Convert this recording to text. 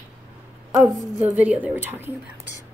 of the video they were talking about.